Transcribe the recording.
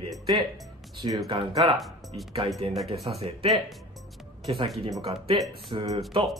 れて、中間から1回転だけさせて、毛先に向かってスーッと。